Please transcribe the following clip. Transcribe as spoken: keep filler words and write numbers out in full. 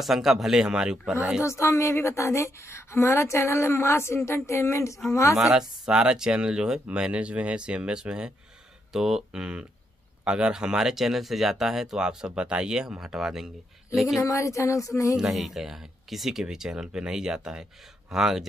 शंका भले हमारे ऊपर रहे। हाँ दोस्तों, हम ये भी बता दें, हमारा चैनल है मास इंटरटेनमेंट, हमारा सारा चैनल जो है मैनेज में है, C M S में है। तो अगर हमारे चैनल से जाता है तो आप सब बताइए, हम हटवा देंगे। लेकिन हमारे चैनल से नहीं नहीं गया है, किसी के भी चैनल पे नहीं जाता है। हाँ।